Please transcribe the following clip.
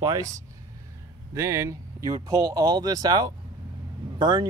Twice. Then you would pull all this out, burn.